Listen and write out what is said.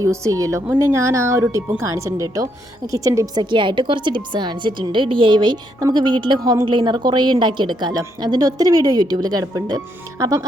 Use ചെയ്യുമല്ലോ. മുന്നേ ഞാൻ ആ ഒരു ടിപ്പും കാണിച്ചിട്ടുണ്ട് കേട്ടോ. കിച്ചൺ ടിപ്സൊക്കെ ആയിട്ട് കുറച്ച് ടിപ്സ് കാണിച്ചിട്ടുണ്ട്. DIY നമുക്ക് വീട്ടിൽ ഹോം ക്ലീനർ കുറേ ഉണ്ടാക്കിയെടുക്കാമല്ലോ. അതിന്റെ ഒത്തിരി വീഡിയോ യൂട്യൂബിൽ കിടപ്പുണ്ട്. അപ്പം.